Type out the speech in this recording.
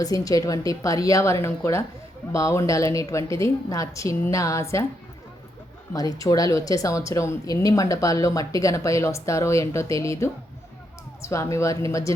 నివసించేటువంటి పర్యావరణం కూడా బాగుండాలనేటువంటిది నా చిన్న ఆశ. మరి చూడాలి వచ్చే సంవత్సరం ఎన్ని మండపాల్లో మట్టి గణపయ్యలు వస్తారో ఏంటో తెలియదు. స్వామివారి నిమజ్జనం.